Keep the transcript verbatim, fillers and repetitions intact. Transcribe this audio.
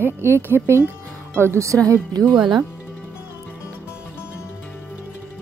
एक है पिंक और दूसरा है ब्लू वाला।